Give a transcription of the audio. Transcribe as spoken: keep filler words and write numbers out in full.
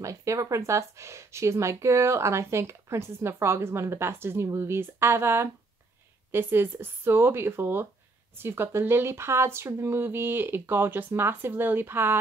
My favorite princess. She is my girl, and I think Princess and the Frog is one of the best Disney movies ever. This is so beautiful. So you've got the lily pads from the movie, a gorgeous massive lily pad.